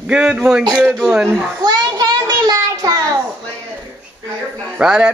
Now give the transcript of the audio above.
Good one, good one. When can be my turn? Right after.